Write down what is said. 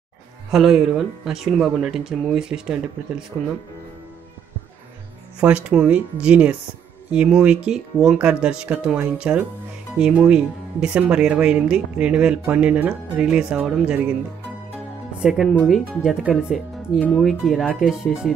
Hello everyone, Ashwin బాబు నటించిన movies list అంటే ఇప్పుడు తెలుసుకుందాం. First movie genius. ఈ మూవీకి ఓంకార్ దర్శకత్వం వహించారు. ఈ మూవీ డిసెంబర్ 28, 2012న రిలీజ్ అవ్వడం జరిగింది. సెకండ్ మూవీ జత కలిసే. ఈ మూవీకి రాకేష్ శశి.